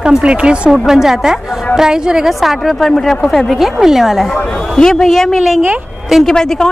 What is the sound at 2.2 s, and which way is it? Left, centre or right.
A woman's voice, centre.